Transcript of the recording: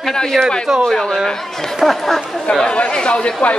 看到一些怪物做好用的。我招一些怪。